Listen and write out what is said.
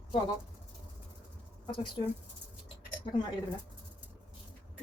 Bol bol atmak istiyorum. Bakın bunlar eridi bile.